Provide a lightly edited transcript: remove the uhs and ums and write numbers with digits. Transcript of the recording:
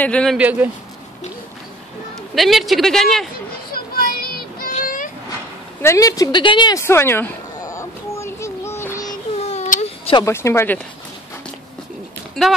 Медленно бегай. Дамирчик, догоняй. Дамирчик, догоняй Соню. Все, больше не болит. Давай.